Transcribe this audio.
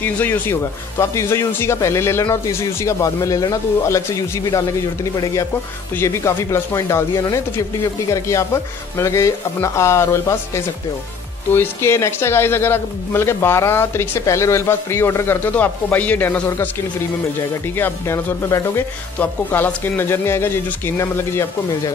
300 UC होगा। तो आप 300 यूसी का पहले ले लेना और 300 यूसी का बाद में ले लेना, तो अलग से यूसी भी डालने की जरूरत नहीं पड़ेगी आपको। तो ये भी काफ़ी प्लस पॉइंट डाल दिया उन्होंने। तो 50-50 करके आप मतलब कि अपना रॉयल पास ले सकते हो। तो इसके नेक्स्ट है गाइस, अगर आप मतलब कि 12 तारीख से पहले royal pass pre order करते हो तो आपको भाई ये डायनासोर का स्किन फ्री में मिल जाएगा, ठीक है। आप डायनासोर पे बैठोगे तो आपको काला स्किन नजर नहीं आएगा, ये जो स्किन है मतलब कि ये आपको मिल जाएगा।